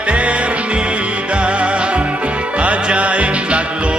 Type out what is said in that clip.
Eternidad, allá en la gloria.